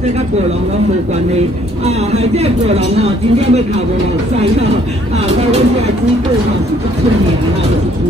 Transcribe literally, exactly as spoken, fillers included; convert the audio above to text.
这佮果农拢无关系啊，害这果农吼，真正欲哭无目屎吼。啊，所以阮这个水果吼是足出名吼，就是。